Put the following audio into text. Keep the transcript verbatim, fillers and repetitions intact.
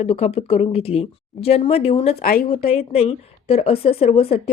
दुखापत करून घेतली. जन्म देऊनच आई होता येत नाही, तर असं सर्व सत्य.